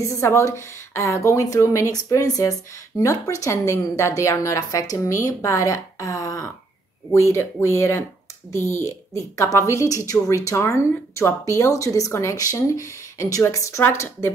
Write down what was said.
This is about going through many experiences, not pretending that they are not affecting me, but with the capability to return, to appeal to this connection and to extract the